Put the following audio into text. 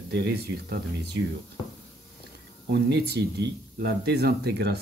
Des résultats de mesure. On étudie la désintégration.